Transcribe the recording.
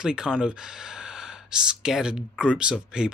Kind of scattered groups of people.